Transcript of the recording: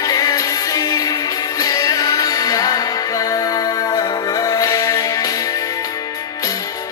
Can't see that I'm not blind.